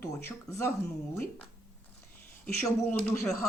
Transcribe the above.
Точок загнули. І щоб було дуже гарно.